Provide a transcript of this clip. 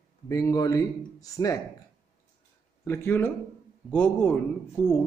Bengali snack. তাহলে কী হলো? Gogol could.